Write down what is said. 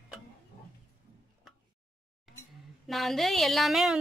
நான் வந்து எல்லாமே.